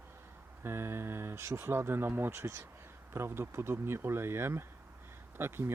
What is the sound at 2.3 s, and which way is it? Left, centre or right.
Speech, right.